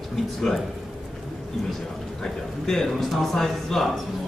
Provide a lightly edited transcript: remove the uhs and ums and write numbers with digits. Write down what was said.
3つぐらいイメージが書いてあって、その下の sizes はその。